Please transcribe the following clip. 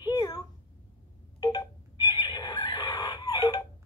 2.